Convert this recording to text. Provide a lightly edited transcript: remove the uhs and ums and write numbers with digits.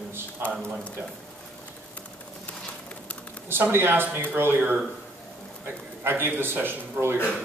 On LinkedIn. Somebody asked me earlier, I gave this session earlier.